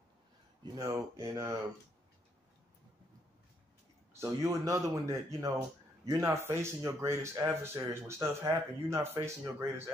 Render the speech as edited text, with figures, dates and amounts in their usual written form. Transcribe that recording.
You know, and so you another one that, you know, you're not facing your greatest adversaries. When stuff happens, you're not facing your greatest